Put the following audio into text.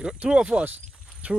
True or false? True.